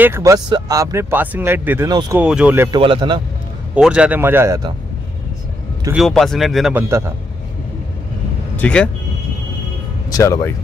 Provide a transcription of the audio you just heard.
एक बस आपने पासिंग लाइट दे देना उसको, जो लेफ्ट वाला था ना, और ज़्यादा मज़ा आ जाता, क्योंकि वो पासिंग लाइट देना बनता था। ठीक है, चलो भाई।